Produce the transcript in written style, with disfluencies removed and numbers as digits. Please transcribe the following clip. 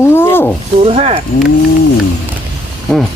705 อืม